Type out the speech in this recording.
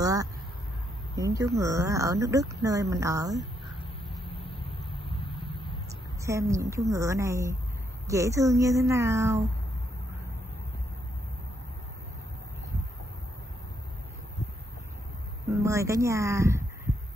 Những chú ngựa ở nước Đức nơi mình ở. Xem những chú ngựa này dễ thương như thế nào. Mời cả nhà.